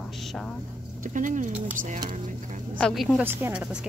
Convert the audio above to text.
Depending on how much they are, I might grab this. Oh, you can go scan it at the scan.